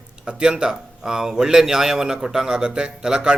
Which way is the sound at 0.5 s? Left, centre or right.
Centre.